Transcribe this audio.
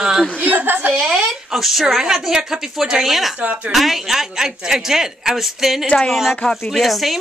You did? Oh, sure. I had the haircut before Diana. Stopped her. I did. I was thin and tall Diana copied you. with the same.